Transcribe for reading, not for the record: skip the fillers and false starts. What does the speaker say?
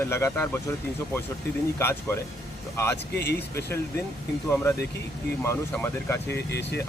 লাগাতার বছরে 365 দিনই কাজ করে। তো আজকে এই স্পেশাল দিন কিন্তু আমরা দেখি কি মানুষ আমাদের কাছে এসে।